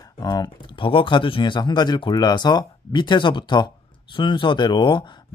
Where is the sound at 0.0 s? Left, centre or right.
Left.